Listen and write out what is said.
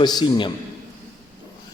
Спасінням.